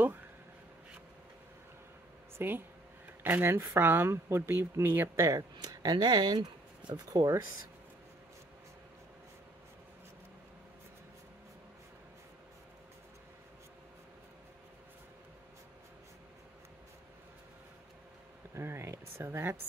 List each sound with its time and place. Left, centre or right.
2.3 s speech: right
5.6 s speech: right
7.1 s speech: right
18.5 s a sound: right